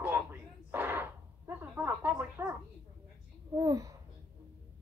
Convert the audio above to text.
Coffee. This has been a public service. Oh.